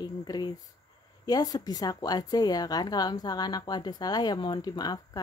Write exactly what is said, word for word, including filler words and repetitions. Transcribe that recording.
Inggris. Ya sebisaku aja ya kan, kalau misalkan aku ada salah ya mohon dimaafkan.